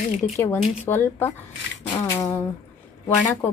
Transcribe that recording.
ಇದಕ್ಕೆ ಒಂದು ಸ್ವಲ್ಪ ಒಣ ಕೊಬ್ಬರಿ.